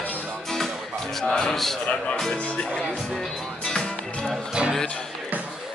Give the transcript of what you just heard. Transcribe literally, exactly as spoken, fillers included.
It's nice. I don't know this. You did.